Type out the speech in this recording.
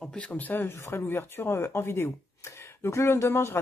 En plus, comme ça, je ferai l'ouverture en vidéo. Donc le lendemain, je